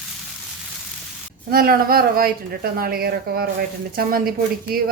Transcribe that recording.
നല്ലോണം വറവായിട്ടുണ്ട് കേട്ടോ. നാളികേരമൊക്കെ വറവായിട്ടുണ്ട്. ചമ്മന്തി പൊടിക്ക്.